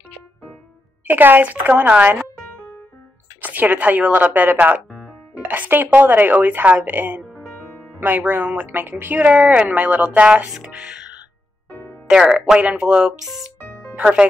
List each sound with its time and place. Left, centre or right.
1.0 s speech: right
3.3 s speech: right; by 13.5 s centre